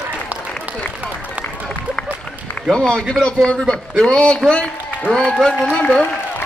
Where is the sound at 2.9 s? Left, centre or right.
Left.